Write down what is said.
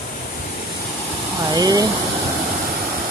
Aí.